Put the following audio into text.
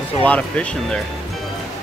There's a lot of fish in there.